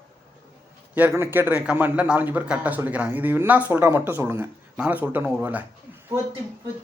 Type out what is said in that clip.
ஏற்கனவே கேட்டிருக்கேன் கமெண்ட்டில், நாலஞ்சு பேர் கரெக்டாக சொல்லிக்கிறாங்க. இது என்ன சொல்கிற மட்டும் சொல்லுங்கள். நானும் சொல்லிட்டேன்னு ஒரு வேளை. பொத்து.